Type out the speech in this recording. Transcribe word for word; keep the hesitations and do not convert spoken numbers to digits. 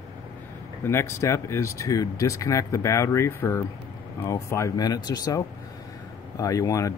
The next step is to disconnect the battery for oh, five minutes or so. Uh, you want to